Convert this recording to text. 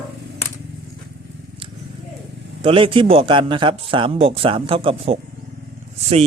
ตัวเลขที่บวกกันนะครับ3บวก3เท่ากับ6 4